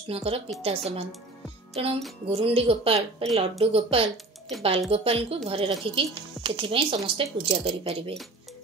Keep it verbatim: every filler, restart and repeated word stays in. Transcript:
କୃଷ୍ଣଙ୍କର ପିତା ସମାନ। ତେଣୁ ଗୁରୁଣ୍ଡି ଗୋପାଳ ବା ଲଡୁ ଗୋପାଳ, ବାଲଗୋପାଳଙ୍କୁ ଘରେ ରଖିକି ସେଥିପାଇଁ ସମସ୍ତେ ପୂଜା କରିପାରିବେ।